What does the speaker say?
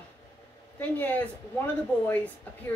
Thing is, one of the boys appears.